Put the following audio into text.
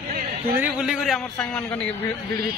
କିନ୍ଦ୍ରି ବୁଲି କରି ଆମର ସାଙ୍ଗମାନଙ୍କ ନିକେ ଭିଡ଼।